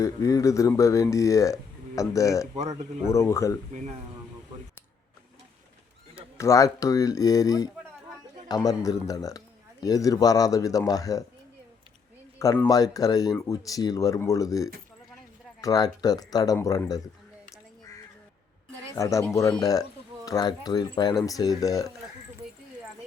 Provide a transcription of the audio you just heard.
வீடு திரும்ப வேண்டிய அந்த உறவுகள் டிராக்டரில் ஏறி அமர்ந்திருந்தனர். எதிர்பாராத விதமாக கண்மாய்க்கரையின் உச்சியில் வரும்பொழுது டிராக்டர் தடம் புரண்டது. தடம் புரண்ட டிராக்டரில் பயணம் செய்த.